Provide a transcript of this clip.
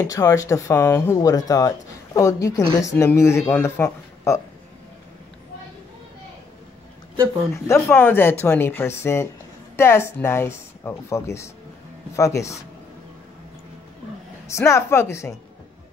Charge the phone. Who would have thought? Oh, you can listen to music on the phone. Oh. The phone's at 20%. That's nice. Oh, focus. Focus. It's not focusing.